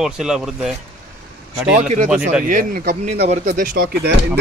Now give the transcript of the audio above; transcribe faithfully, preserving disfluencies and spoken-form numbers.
ಎಲ್ಲ ಬರುತ್ತೆ. ಗಾಡಿ ಎಲ್ಲ ಸ್ಟಾಕ್ ಇರೋದು ಸರ್. ನೀಟಾಗಿದೆ. ಏನು ಕಂಪ್ನಿಯಿಂದ ಬರುತ್ತೆ ಅದೇ ಸ್ಟಾಕ್ ಇದೆ.